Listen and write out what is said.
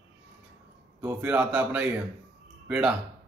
तो फिर आता है अपना ये पेड़ा।